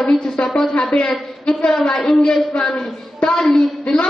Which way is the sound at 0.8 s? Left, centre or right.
Left.